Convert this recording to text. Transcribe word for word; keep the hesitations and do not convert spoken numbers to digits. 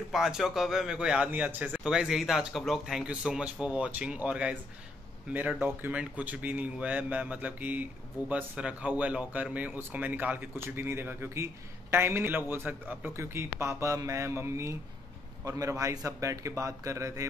पांचवा कब है मेरे को याद नहीं अच्छे से। तो गाइज यही था आज का vlog, thank you so much for watching. और गाइज मेरा डॉक्यूमेंट कुछ भी नहीं हुआ है, मैं मतलब कि वो बस रखा हुआ है लॉकर में, उसको मैं निकाल के कुछ भी नहीं देखा क्योंकि टाइम ही नहीं लगा बोल सकते आप लोग, क्योंकि पापा, मैं, मम्मी और मेरा भाई सब बैठ के बात कर रहे थे।